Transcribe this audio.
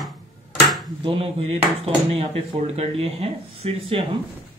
दोनों घेरे दोस्तों हमने यहाँ पे फोल्ड कर लिए हैं। फिर से हम